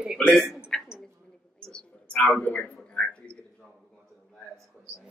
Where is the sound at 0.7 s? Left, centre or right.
Centre.